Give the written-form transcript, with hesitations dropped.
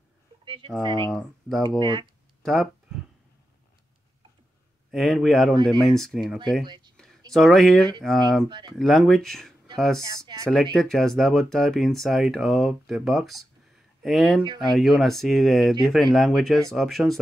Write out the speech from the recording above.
Double tap, and we are on the main screen. Okay, so right here, language has selected. Just double tap inside of the box, and you're gonna see the different languages options.